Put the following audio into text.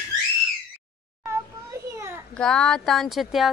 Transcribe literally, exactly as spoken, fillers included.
Gata, încetează.